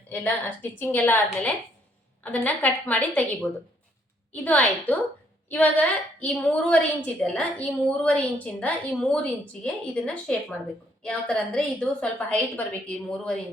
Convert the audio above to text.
ಎಲ್ಲ ಸ್ಟಿಚಿಂಗ್ ಎಲ್ಲ ಆದಮೇಲೆ ಅದನ್ನು ಕಟ್ ಮಾಡಿ ತೆಗಿಬೋದು. ಇದು ಆಯಿತು. ಇವಾಗ ಈ 3.5 ಇಂಚ್ ಇದೆಯಲ್ಲ, ಈ 3.5 ಇಂಚಿಂದ ಈ 3 ಇಂಚಿಗೆ ಇದನ್ನು ಶೇಪ್ ಮಾಡಬೇಕು. ಯಾವ ಥರ ಅಂದರೆ, ಇದು ಸ್ವಲ್ಪ ಹೈಟ್ ಬರಬೇಕು ಈ 3.5 ಇಂಚ್.